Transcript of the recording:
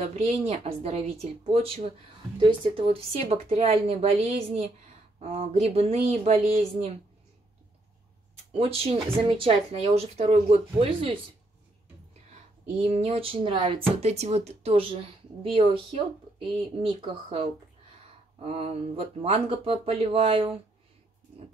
Удобрение, оздоровитель почвы. То есть это вот все бактериальные болезни, грибные болезни. Очень замечательно. Я уже второй год пользуюсь. И мне очень нравится. Вот эти вот тоже BioHelp и MycoHelp. Вот манго поливаю.